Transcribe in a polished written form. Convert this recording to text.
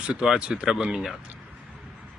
Ситуацію треба міняти.